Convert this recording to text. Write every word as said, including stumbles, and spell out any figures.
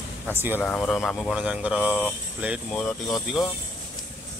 ଆସିଗଲା ଆମର ମାମୁଁ ଭଣଜାଙ୍କର ପ୍ଲେଟ୍, ମୋର ଟିକେ ଅଧିକ।